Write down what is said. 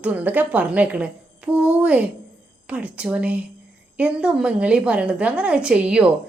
എന്തൊക്കെ പറഞ്ഞേക്കണ്. പോവേ പഠിച്ചോനെ, എന്താ ഉമ്മ നിങ്ങളീ പറയണത്? അങ്ങനെ ചെയ്യോ?